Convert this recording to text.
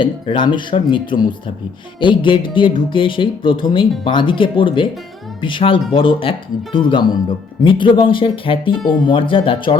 রামেশ্বর মিত্র মুস্তাফি। এই গেট দিয়ে ঢুকে এসেই প্রথমেই বাঁদিকে পড়বে বিশাল বড় এক দুর্গা মণ্ডপ। মিত্রবংশের খ্যাতি ও মর্যাদা চরম।